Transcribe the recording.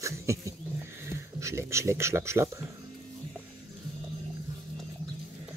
Schleck, schleck, schlapp, schlapp.